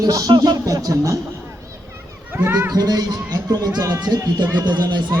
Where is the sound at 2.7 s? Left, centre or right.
Right.